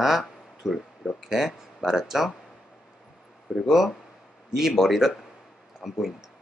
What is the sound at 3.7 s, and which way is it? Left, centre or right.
Speech, centre.